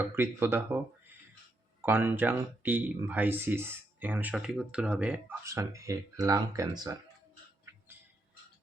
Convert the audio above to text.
যকৃৎ প্রদাহ, কনজাংটিভাইটিস। এখানে সঠিক উত্তর হবে option A, lung cancer.